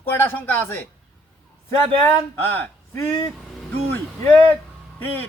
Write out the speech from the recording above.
কয়টা সংখ্যা আছে? 7 হ্যাঁ। 6 2 8 3।